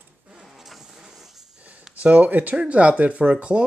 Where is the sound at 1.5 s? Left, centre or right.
Right.